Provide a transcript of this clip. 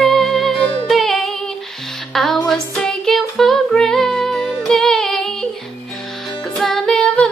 I was taken for granted, 'cause I never.